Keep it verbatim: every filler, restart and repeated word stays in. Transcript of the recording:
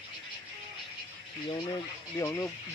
बेयावनो बेयावनो।